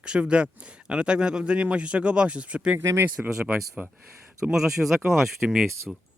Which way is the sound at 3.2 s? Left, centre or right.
Centre.